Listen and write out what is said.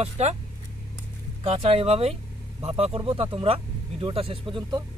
মাছটা কাঁচা এভাবেই ভাপা করব। তা তোমরা ভিডিওটা শেষ পর্যন্ত।